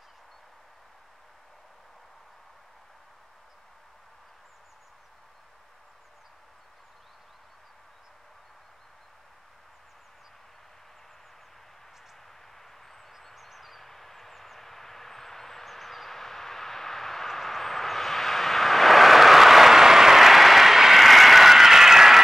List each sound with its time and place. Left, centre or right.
13.2 s vehicle: centre